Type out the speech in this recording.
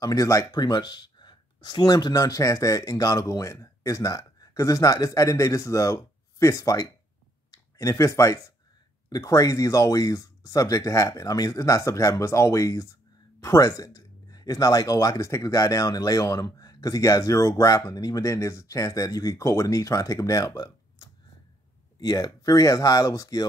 I mean, there's like pretty much slim to none chance that Ngannou can win. It's not. Because it's not, this, at the end of the day, this is a fist fight. And in fist fights, the crazy is always subject to happen. I mean, it's not subject to happen, but it's always present. It's not like, oh, I can just take this guy down and lay on him because he got zero grappling. And even then, there's a chance that you could caught with a knee trying to take him down. But yeah, Fury has high level skill.